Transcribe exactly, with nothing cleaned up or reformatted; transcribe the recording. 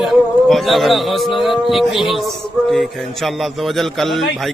Gausnagar, Gausnagar, लेकवी hills. ठीक है, इंशाअल्लाह अज़्ज़ा वजल कल भाई।